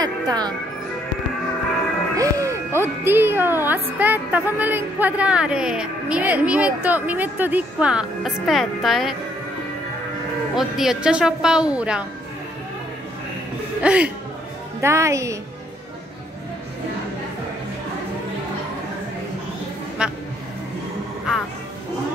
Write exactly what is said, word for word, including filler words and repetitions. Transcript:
Aspetta. Oddio, aspetta, fammelo inquadrare. Mi, mi metto, mi metto di qua. Aspetta, eh. Oddio, già c'ho paura. Dai. Ma ah.